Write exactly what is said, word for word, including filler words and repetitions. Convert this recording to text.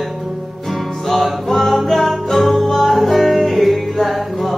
ซ่อนความรักเอาไว้ และความ